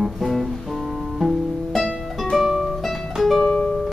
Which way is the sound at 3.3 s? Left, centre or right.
Centre.